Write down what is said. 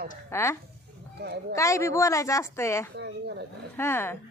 हा, काय बी बोलायचं असतंय. हा.